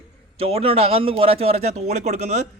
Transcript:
ചോടിനോട് അകന്ന് കുറച്ച് കുറച്ച് തൂളി കൊടുക്കുന്നത്.